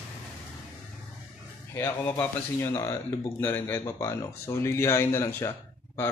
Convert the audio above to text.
Kaya kung mapapansin nyo, nakalubog na rin kahit papaano. So lilihain na lang siya.